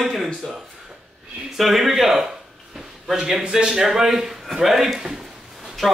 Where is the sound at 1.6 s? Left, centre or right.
Centre.